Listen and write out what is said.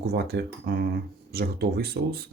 Смакувати вже готовий соус.